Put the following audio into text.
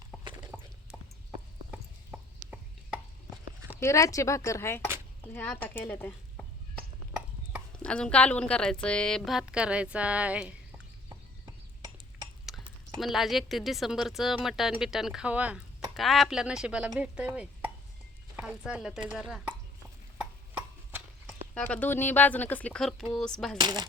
ही रातची भाकर आहे, हे आता केलं ते. अजून कालवण करायचंय, भात करायचा आहे. म्हणलं आज 31 डिसेंबरचं मटण बिटण खावा, तर काय आपल्या नशिबाला भेटतंय वय. हाल चाललं ते जरा. का दोन्ही बाजूने कसली खरपूस भाजली.